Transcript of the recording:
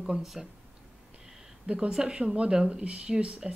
Concept. The conceptual model is used as